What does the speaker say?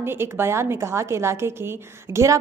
ने एक बयान में कहा कि इलाके की घेरा।